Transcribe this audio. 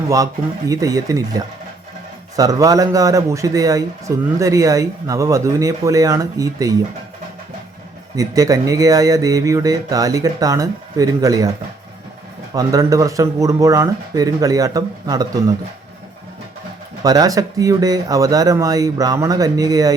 വാക്കും ഈ തെയ്യത്തിനില്ല. സർവാലങ്കാരഭൂഷിതയായി സുന്ദരിയായി നവവധുവിനെ പോലെയാണ് ഈ തെയ്യം. നിത്യകന്യകയായ ദേവിയുടെ താലികെട്ടാണ് പെരുങ്കളിയാട്ടം. 12 വർഷം കൂടുമ്പോഴാണ് പെരുങ്കളിയാട്ടം നടത്തുന്നത്. പരാശക്തിയുടെ അവതാരമായി ബ്രാഹ്മണ കന്യകയായി.